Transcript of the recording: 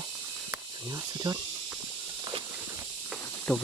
ສຸດຍອດ ສຸດຍອດ. ຕົກ